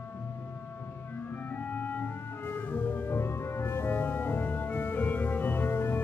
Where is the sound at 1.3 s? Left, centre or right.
Left.